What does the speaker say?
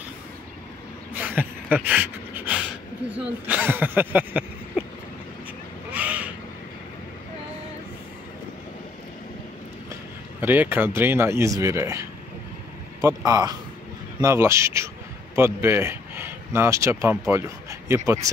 Rijeka Drina izvire pod A na Vlašiću, pod B na Šćepan polju i pod C.